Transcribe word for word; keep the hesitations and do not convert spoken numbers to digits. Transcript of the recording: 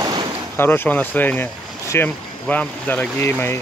Хорошего настроения всем вам, дорогие мои.